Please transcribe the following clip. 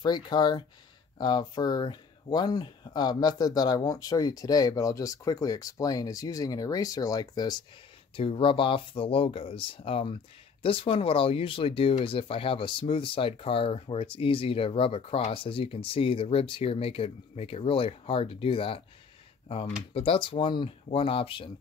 Freight car. For one method that I won't show you today, but I'll just quickly explain, is using an eraser like this to rub off the logos. This one, what I'll usually do is if I have a smooth side car where it's easy to rub across, as you can see, the ribs here make it really hard to do that. But that's one option.